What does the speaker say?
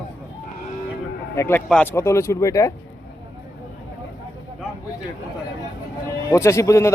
1,05,000। কত হলে ছুটবে এটা? 85 পর্যন্ত।